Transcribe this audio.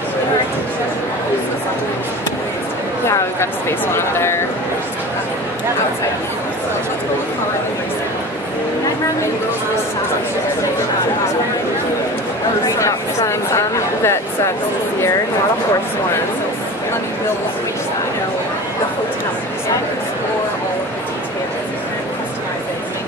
Yeah, we've got a space one up there. We got some vet sets this year, a lot of horse ones. Let me build, you know, the hotel, so I can explore all of the details and customize it.